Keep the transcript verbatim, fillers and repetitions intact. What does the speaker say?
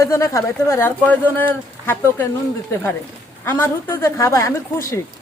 কয়জনে খাবাইতে পারে আর কয়জনের হাতকে নুন দিতে পারে। আমার হুতে যে খাবায় আমি খুশি।